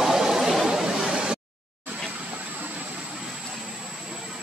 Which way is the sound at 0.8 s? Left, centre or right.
Centre.